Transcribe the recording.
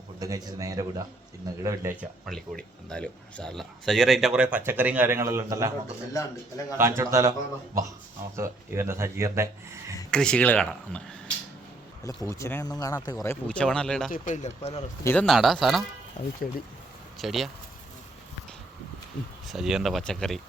ഫുഡും കഴിച്ചിട്ട് നേരെ വിടാം. ഇന്ന് ഇവിടെ വെള്ളിയാഴ്ച പള്ളിക്കൂടി. എന്തായാലും സാറില്ല. സജീർ, അതിന്റെ കുറേ പച്ചക്കറിയും കാര്യങ്ങളെല്ലാം ഉണ്ടല്ലോ, നമുക്ക് കാണിച്ചു കൊടുത്താലോ? വാ, നമുക്ക് ഇവന്റെ സജീറിന്റെ കൃഷികൾ കാണാം. ഒന്ന് അല്ല, പൂച്ചനെ ഒന്നും കാണാത്ത കുറേ പൂച്ച വേണമല്ലേ ഇടാ. ഇതെന്നാടാ സാധനം? അത് ചെടി. ചെടിയാ. സജീറിന്റെ പച്ചക്കറി.